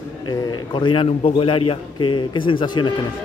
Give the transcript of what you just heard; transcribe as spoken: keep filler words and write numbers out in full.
Eh, coordinando un poco el área, ¿qué, qué sensaciones tenés?